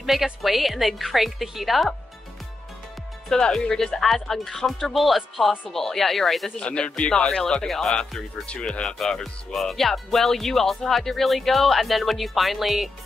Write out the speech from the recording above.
Make us wait and they'd crank the heat up so that we were just as uncomfortable as possible. Yeah, you're right. This is And there'd be a guy stuck in the bathroom for 2.5 hours as well. Yeah, well, you also had to really go. And then when you finally